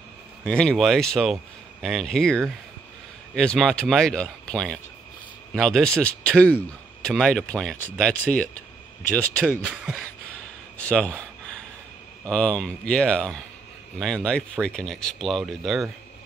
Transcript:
Anyway, so, and here is my tomato plant. Now this is 2 tomato plants. That's it. Just 2. So, yeah, man, they freaking exploded. They're